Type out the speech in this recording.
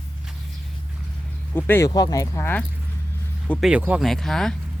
ปูเป้อยู่คอกไหนคะ ปูเป้อยู่คอกไหนคะ?